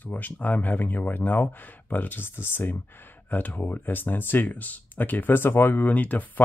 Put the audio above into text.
The version I'm having here right now, but it is the same at the whole S9 series. Okay, first of all, we will need the